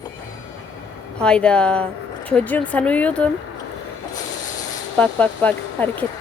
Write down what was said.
Hayda. Çocuğum, sen uyuyordun. Bak bak bak hareket.